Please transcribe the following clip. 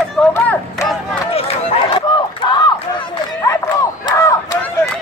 Կողը։ Երկու, կա։ Երկու, կա։